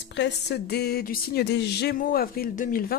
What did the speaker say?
Express du signe des Gémeaux, avril 2020.